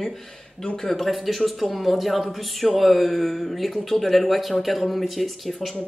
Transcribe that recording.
Donc bref, des choses pour m'en dire un peu plus sur les contours de la loi qui encadre mon métier, ce qui est franchement